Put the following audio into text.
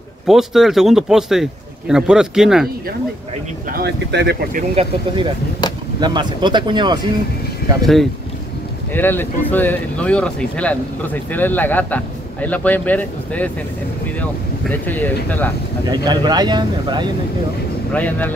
Poste del segundo poste, en la pura esquina. Ahí inflado, es que está de por sí era un gatoto así, así. La macetota, cuñado, así. Sí. Era el esposo del novio de Rosa Isela. Rosa Isela es la gata. Ahí la pueden ver ustedes en un video. De hecho, y ahorita la Y ahí está el Brian ahí quedó. Brian era